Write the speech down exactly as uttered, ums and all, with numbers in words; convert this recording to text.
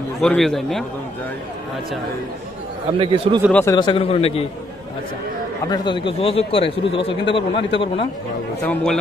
বর্মিয়ে যায় না? আচ্ছা, আপনি কি ছোটো ছোটো বাচ্চা বাচ্চা কিনে করেন নাকি? আচ্ছা, আপনার সাথে কেউ যোগাযোগ করে ছোটো ছোটো বাচ্চা কিনতে পারবো না, নিতে পারবো না? আচ্ছা, আমার মোবাইল।